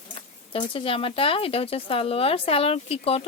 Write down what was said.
এটা হচ্ছে জামাটা, এটা হচ্ছে সালোয়ার। সালোয়ার কি কটন?